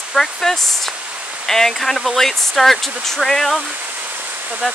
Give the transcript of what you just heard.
Breakfast and kind of a late start to the trail, but that's